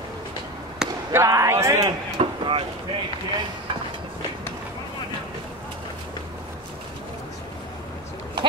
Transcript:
Good eye. Austin. Hey, kid.